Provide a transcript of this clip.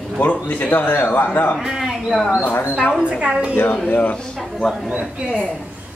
Puruk ni sedoh saya, wak dah. Yo. Setahun sekali. Ya, ya. Buat ni. Oke.